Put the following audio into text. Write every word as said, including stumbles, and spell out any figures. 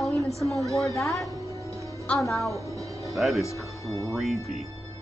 Halloween and someone wore that, I'm out. That is creepy.